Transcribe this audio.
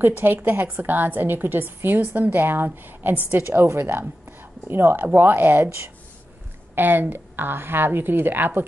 Could take the hexagons and you could just fuse them down and stitch over them, you know, raw edge, and you could either